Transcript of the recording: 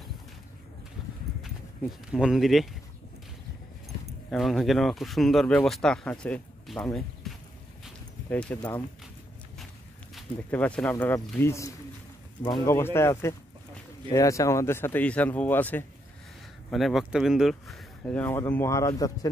মন্দিরে, এবং এখানে খুব সুন্দর ব্যবস্থা আছে দামে। এই হচ্ছে দাম, দেখতে পাচ্ছেন আপনারা। ব্রিজ ভঙ্গ অবস্থায় আছে। এ আছে আমাদের সাথে ঈশান প্রভু আছে, মানে ভক্তবিন্দুর। এই যে আমাদের মহারাজ যাচ্ছেন।